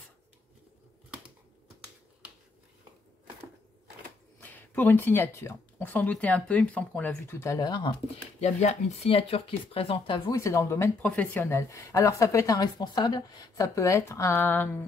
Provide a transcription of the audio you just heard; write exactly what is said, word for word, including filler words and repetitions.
Pour une signature. On s'en doutait un peu, il me semble qu'on l'a vu tout à l'heure. Il y a bien une signature qui se présente à vous et c'est dans le domaine professionnel. Alors, ça peut être un responsable, ça peut être un,